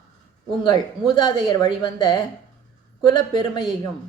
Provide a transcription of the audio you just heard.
உங்கள் மூதாதையர் வழிவந்த குலப்பெருமையையும்.